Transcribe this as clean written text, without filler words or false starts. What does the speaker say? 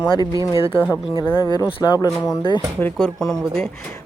மாதிரி பீம் எதுக்காக அப்படிங்கிறத வெறும் ஸ்லாபில் நம்ம வந்து பிரிக் ஒர்க் பண்ணும்போது.